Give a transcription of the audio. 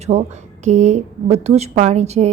છો કે બધું જ પાણી છે.